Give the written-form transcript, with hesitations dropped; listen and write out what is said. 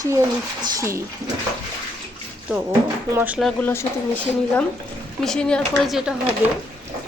মিশিয়ে নিচ্ছি। তো মশলাগুলোর সাথে মিশিয়ে নিলাম। মিশিয়ে নেওয়ার পরে যেটা হবে,